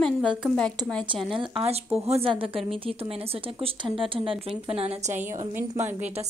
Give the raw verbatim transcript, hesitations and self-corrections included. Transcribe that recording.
And welcome back to my channel. आज बहुत ज़्यादा गर्मी थी तो मैंने सोचा कुछ ठंडा ठंडा ड्रिंक बनाना चाहिए और मिंट मार्गरेटा।